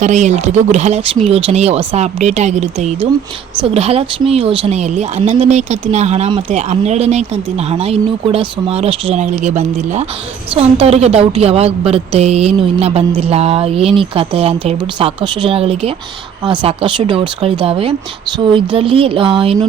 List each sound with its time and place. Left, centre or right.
0.0 s a woman's voice: right